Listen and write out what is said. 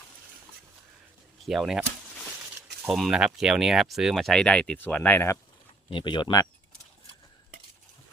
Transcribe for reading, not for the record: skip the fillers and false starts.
เคียวนี่ครับ คมนะครับเคียวนี้นะครับ ซื้อมาใช้ได้ติดสวนได้นะครับ มีประโยชน์มาก